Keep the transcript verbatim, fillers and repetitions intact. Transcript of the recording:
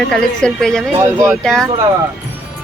Collection পেয়ে যাবে। এই যে এটা।